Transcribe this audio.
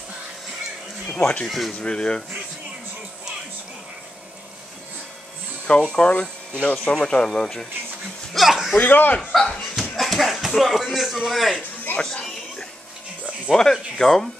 Watching through this video. You cold, Carly? You know it's summertime, don't you? Where you going? Throwing this away. What? Gum?